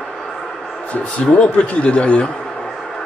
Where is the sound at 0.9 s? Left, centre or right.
Left.